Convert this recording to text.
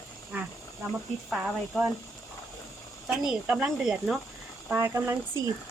อ่ะ เรามาปิดฝาไว้ก่อน ตอนนี้กำลังเดือดเนาะ ปลากำลัง